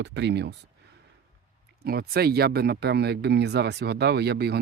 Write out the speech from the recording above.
Premius. Оце я би, напевно, якби мені зараз його дали, я би його.